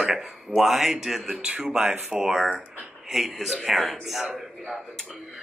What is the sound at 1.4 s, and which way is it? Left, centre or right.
A man's voice, right.